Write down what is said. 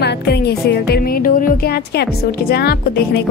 बात करेंगे सीरियल तेरी मेरी डोरियों के आज के एपिसोड की, जहां आपको देखने को।